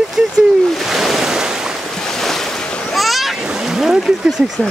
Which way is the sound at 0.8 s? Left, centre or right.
Centre.